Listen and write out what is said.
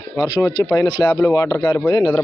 వర్షం వచ్చి పైన స్లాబ్లో వాటర్ కారిపోయి నిద్ర.